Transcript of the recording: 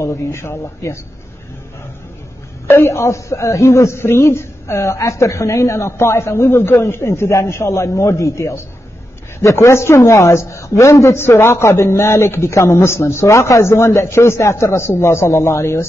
All of you, inshallah. Yes. He was freed after Hunayn and At-Ta'if, and we will go into that inshallah in more details. The question was, when did Suraqa bin Malik become a Muslim? Suraqa is the one that chased after Rasulullah sallallahu alayhi wa.